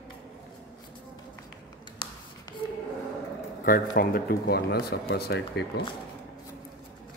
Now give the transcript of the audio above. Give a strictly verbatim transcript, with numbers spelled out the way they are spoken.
Cut from the two corners upper side paper.